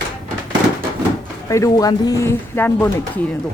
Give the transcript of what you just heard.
ไปดูกันที่ด้านบนอีกทีหนึ่งทุก